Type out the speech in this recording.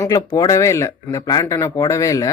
டேங்க்ல போடவே இல்லை, இந்த பிளான்ட்டை நான் போடவே இல்லை.